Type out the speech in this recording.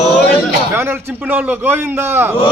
బ్యానర్లు చింపినోళ్ళు గోవిందా.